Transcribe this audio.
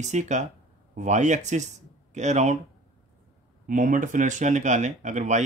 इसी का Y axis के around moment of inertia निकालें, अगर वाई